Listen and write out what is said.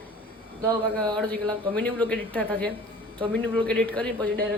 10 વાગે અડધી કલાક તો mini blog edit થતા છે, તો mini blog edit કરીને પછી ડાયરેક્ટ.